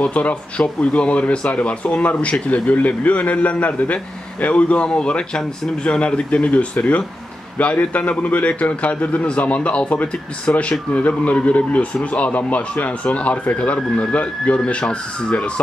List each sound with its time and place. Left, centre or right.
0.0 s a man's voice: left
10.5 s a man's voice: left